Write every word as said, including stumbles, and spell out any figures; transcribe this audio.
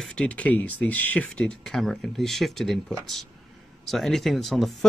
Shifted keys, these shifted camera, these shifted inputs. So anything that's on the